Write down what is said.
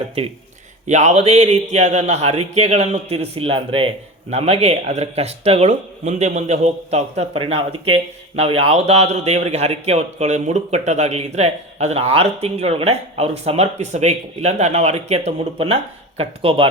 ಇರ್ತೀವಿ. ಯಾವುದೇ ರೀತಿಯಾದ ಹರಕೆಗಳನ್ನು ತೀರಿಸಿಲ್ಲ ಅಂದರೆ ನಮಗೆ ಅದರ ಕಷ್ಟಗಳು ಮುಂದೆ ಮುಂದೆ ಹೋಗ್ತಾ ಹೋಗ್ತಾ ಪರಿಣಾಮ. ಅದಕ್ಕೆ ನಾವು ಯಾವುದಾದ್ರೂ ದೇವರಿಗೆ ಹರಕೆ ಹೊತ್ಕೊಳ್ಳೋ, ಮುಡುಪು ಕಟ್ಟೋದಾಗಲಿ ಇದ್ದರೆ ಅದನ್ನು 6 ತಿಂಗಳೊಳಗಡೆ ಅವ್ರಿಗೆ ಸಮರ್ಪಿಸಬೇಕು. ಇಲ್ಲಾಂದ್ರೆ ನಾವು ಹರಕೆ ಅಥವಾ ಮುಡುಪನ್ನು ಕಟ್ಕೋಬಾರ್ದು.